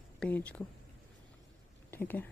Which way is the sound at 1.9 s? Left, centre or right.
Centre.